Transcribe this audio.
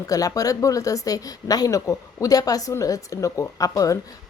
कला परत बोलत असते, नाही नको, उद्यापासूनच नको, आपण.